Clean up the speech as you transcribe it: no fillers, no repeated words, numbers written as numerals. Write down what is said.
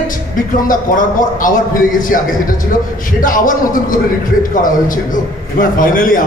বিক্রমদা করার পর আবার ফিরে গেছি আগে যেটা ছিল সেটা আবার নতুন করে রিক্রিয়েট করা হয়েছিল। এবার ফাইনালি।